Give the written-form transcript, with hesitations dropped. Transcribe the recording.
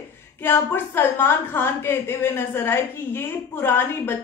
कि यहाँ पर सलमान खान कहते हुए नजर आए कि ये पुरानी।